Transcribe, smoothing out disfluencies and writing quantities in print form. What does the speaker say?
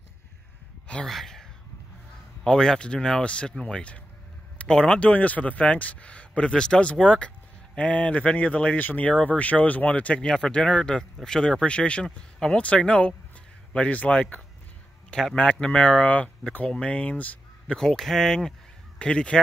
All right. All we have to do now is sit and wait. Oh, and I'm not doing this for the thanks, but if this does work, and if any of the ladies from the Arrowverse shows want to take me out for dinner to show their appreciation, I won't say no. Ladies like Kat McNamara, Nicole Maines, Nicole Kang, Katie.